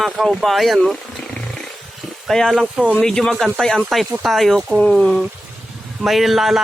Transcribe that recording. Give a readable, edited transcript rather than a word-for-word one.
Kaubayan, no? Kaya lang po, medyo magantay-antay po tayo kung may.